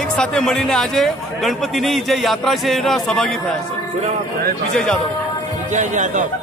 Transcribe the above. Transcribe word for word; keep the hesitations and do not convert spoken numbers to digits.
એક સાથે મળીને આજે ગણપતિની જે યાત્રા છે એના સહભાગી થયા છે. વિજય જાદવ. વિજય જાદવ.